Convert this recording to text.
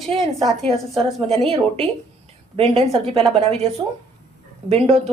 છે અને સાથે હશે સરસ મજાની રોટી. ભીંડાની સબ્જી પહેલાં બનાવી દઈશું. ભીંડો.